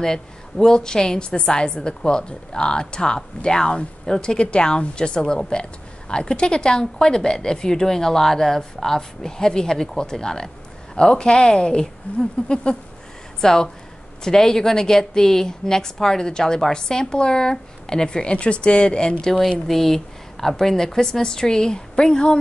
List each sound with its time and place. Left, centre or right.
0.0 s a woman's voice: centre
19.2 s a woman's voice: centre